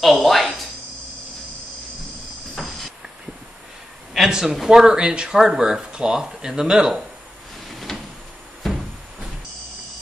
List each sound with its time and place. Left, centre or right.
0.0 s a sound: centre
2.5 s hiss: centre
4.3 s speech: centre
7.6 s drawer open or close: centre